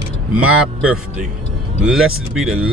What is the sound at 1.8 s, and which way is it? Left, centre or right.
Speech, centre.